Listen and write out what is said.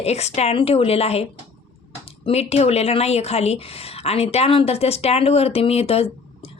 एक स्टँड ठेवलेला आहे, मीठ ठेवलेलं नाही आहे खाली. आणि त्यानंतर त्या स्टँडवरती मी इथं.